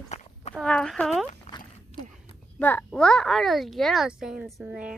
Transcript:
Uh-huh. But what are those yellow things in there?